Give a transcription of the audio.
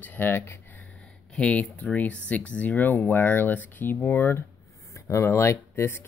K360 wireless keyboard. I like this.